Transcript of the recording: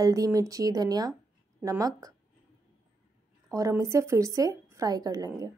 हल्दी, मिर्ची, धनिया, नमक, और हम इसे फिर से फ्राई कर लेंगे।